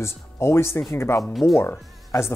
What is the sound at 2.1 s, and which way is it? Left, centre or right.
Music, left.